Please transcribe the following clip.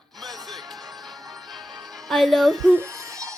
I love.